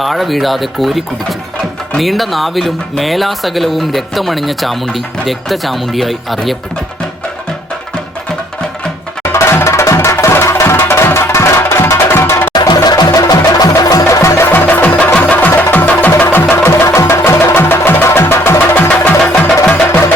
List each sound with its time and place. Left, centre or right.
0.0 s speech: centre
9.3 s music: left
12.5 s music: left
13.1 s music: left
14.0 s music: left
16.6 s music: left
18.9 s music: left